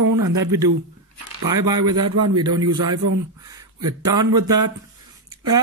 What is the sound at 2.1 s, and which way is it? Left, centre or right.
Speech, right.